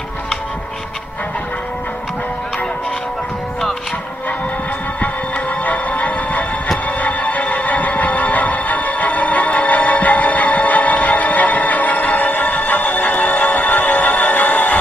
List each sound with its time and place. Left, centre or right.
5.6 s music: left